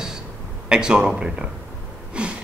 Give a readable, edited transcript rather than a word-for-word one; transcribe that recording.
XOR operator.